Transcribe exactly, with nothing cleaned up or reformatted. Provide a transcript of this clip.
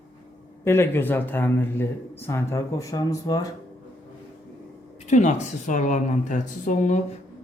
Belə gözəl təmirli sanitar qovşağımız var. Bütün aksesuarlarla təchiz olunub.